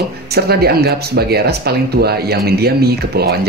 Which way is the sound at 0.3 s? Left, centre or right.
Right.